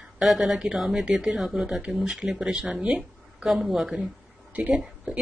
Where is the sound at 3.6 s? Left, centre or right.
Centre.